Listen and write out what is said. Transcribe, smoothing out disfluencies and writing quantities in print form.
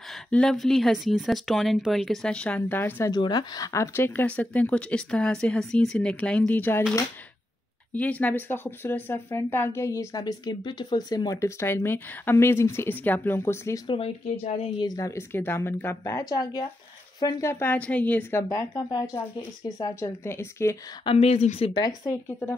Lovely हसीन सा stone and pearl के साथ शानदार सा जोड़ा आप चेक कर सकते हैं। कुछ इस तरह से हसीन सी नेकलाइन दी जा रही है। ये जनाब इसका खूबसूरत सा फ्रंट आ गया। ये जनाब इसके ब्यूटीफुल से मोटिव स्टाइल में अमेजिंग से इसके आप लोगों को स्लीव्स प्रोवाइड किए जा रहे हैं। ये जनाब इसके दामन का पैच आ गया, फ्रंट का पैच है, ये इसका बैक का पैच आ गया। इसके साथ चलते हैं इसके अमेजिंग सी बैक साइड की तरफ।